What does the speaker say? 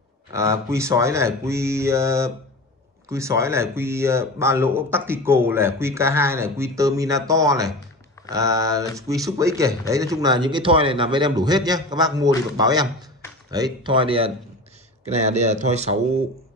Quy sói này, quy sói này, quy ba lỗ Tactical này, quy K2 này, quy Terminator này, quy Super X này. Đấy, nói chung là những cái thoi này là bên em đủ hết nhé. Các bác mua thì báo em. Đấy, thoi đây, cái này đây là thoi 6.